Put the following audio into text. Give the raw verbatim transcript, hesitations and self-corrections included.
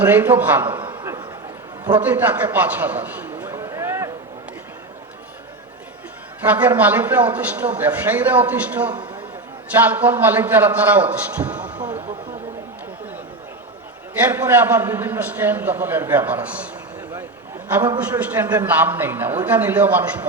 রেটও ভালো, প্রতি ট্রাকে পাঁচ হাজার। ট্রাকের মালিকরা অতিষ্ঠ, ব্যবসায়ীরা অতিষ্ঠ, চালকল মালিক যারা তারা অতিষ্ঠ। এরপরে আবার বিভিন্ন স্ট্যান্ড দখলের ব্যাপার আছে। আমি অবশ্য স্ট্যান্ডের নাম নেই না, ওইটা নিলেও মানুষ।